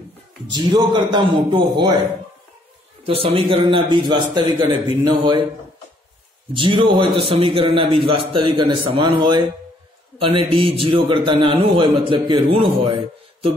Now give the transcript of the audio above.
0 કરતા મોટો હોય તો સમીકરણના બીજ વાસ્તવિક અને ભિન્ન હોય, 0 હોય તો સમીકરણના બીજ વાસ્તવિક અને સમાન હોય, અને ડી 0 કરતા નાનું હોય, મતલબ કે ઋણ હોય તો.